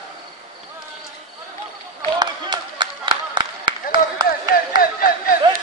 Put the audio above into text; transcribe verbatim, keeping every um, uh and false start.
Gel abi gel gel gel gel gel.